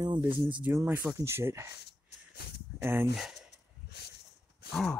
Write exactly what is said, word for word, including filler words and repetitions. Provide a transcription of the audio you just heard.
Own business, doing my fucking shit. And, oh,